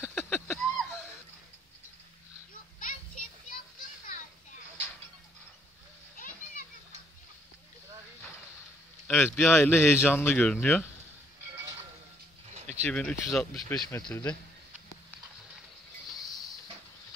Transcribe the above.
Yok, ben çift yaptım zaten. Evet, bir hayli heyecanlı görünüyor. 2365 metrede.